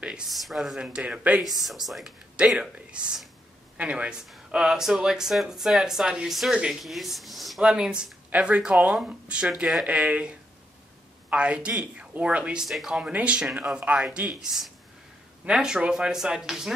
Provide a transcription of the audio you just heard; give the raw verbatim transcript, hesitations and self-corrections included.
Base rather than database. I was like, database. Anyways, uh, so like say, let's say I decide to use surrogate keys. Well, that means every column should get a I D, or at least a combination of I Ds. Natural, if I decide to use